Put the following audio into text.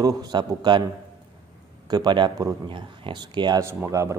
Sapukan kepada perutnya. Ya, sekian, semoga.